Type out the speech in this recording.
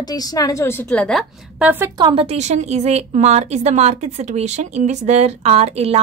Competition ആണ് ചോദിച്ചിട്ടുള്ളത്. Perfect competition is the market situation in which there are a